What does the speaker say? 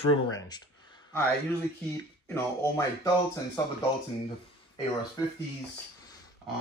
Room arranged? I usually keep, you know, all my adults and sub-adults in the ARS 50s.